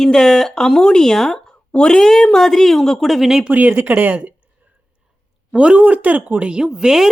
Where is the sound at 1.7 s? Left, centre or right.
Left.